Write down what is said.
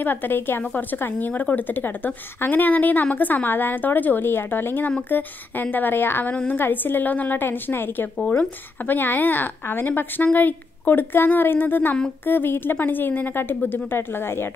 10:30 ആകുമ്പോൾ കുറച്ച് കഞ്ഞിയും കൂടെ കൊടുത്തിട്ട് കിടത്തും. അങ്ങനെയാണെന്നുണ്ടെങ്കിൽ നമുക്ക് സമാധാനത്തോടെ ജോലി ചെയ്യാം കേട്ടോ. അല്ലെങ്കിൽ നമുക്ക് എന്താ പറയുക, അവനൊന്നും കഴിച്ചില്ലല്ലോ എന്നുള്ള ടെൻഷനായിരിക്കും എപ്പോഴും. അപ്പോൾ ഞാൻ അവന് ഭക്ഷണം കൊടുക്കുക എന്ന് പറയുന്നത് നമുക്ക് വീട്ടിലെ പണി ചെയ്യുന്നതിനെക്കാട്ടി ബുദ്ധിമുട്ടായിട്ടുള്ള കാര്യമാണ്.